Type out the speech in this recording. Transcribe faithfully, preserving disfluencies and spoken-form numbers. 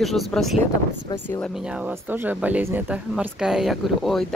Сижу с браслетом, спросила меня, у вас тоже болезнь эта морская? Я говорю, ой, да.